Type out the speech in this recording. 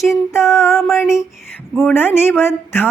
Chintamani గుణనిబద్ధ.